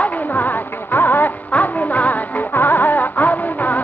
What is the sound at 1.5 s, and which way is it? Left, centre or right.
Music, left.